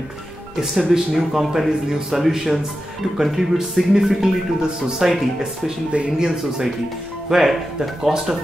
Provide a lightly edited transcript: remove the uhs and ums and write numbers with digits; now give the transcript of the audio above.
Establish new companies, new solutions to contribute significantly to the society, especially the Indian society, where the cost of